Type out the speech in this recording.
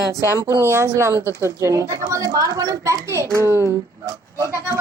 Shampoo নিয়ে আসলাম তো তোর জন্য। এটাকে বলে বারবানের প্যাকেট। হুম। এটাকে।